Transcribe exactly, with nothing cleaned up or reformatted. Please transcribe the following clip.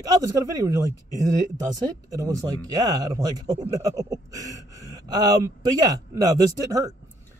Oh, there's got a video. And you're like, is it, does it? And I was like, yeah. And I'm like, oh no. Um, but yeah, no, this didn't hurt.